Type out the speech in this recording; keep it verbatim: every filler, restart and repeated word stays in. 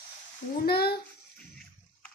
Una.